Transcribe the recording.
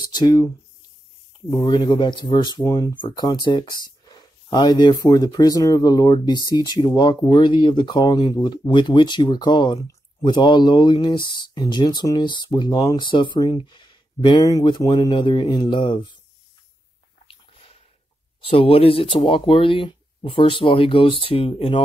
2, but we're going to go back to verse 1 for context. I, therefore, the prisoner of the Lord, beseech you to walk worthy of the calling with which you were called, with all lowliness and gentleness, with long suffering, bearing with one another in love. So what is it to walk worthy? Well, first of all, he goes to in all